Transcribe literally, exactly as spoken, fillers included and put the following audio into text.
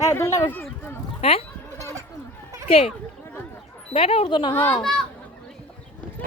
হ্যাঁ, দোলনা। হ্যাঁ, কে বেটা উঠতো না? হ্যাঁ।